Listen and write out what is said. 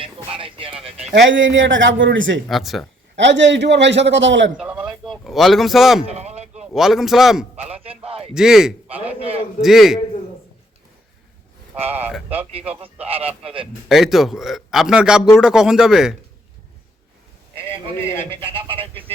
এই যে ইনি একটা গাব গরু নিছে। আচ্ছা। এই যে ইউটিউবার ভাইয়ের সাথে কথা বলেন। ওয়ালাইকুম সালাম। ওয়ালাইকুম সালাম। জি জি। এই তো, আপনার গাব গরুটা কখন যাবে? আমি টাকা পাঠাইতেছি।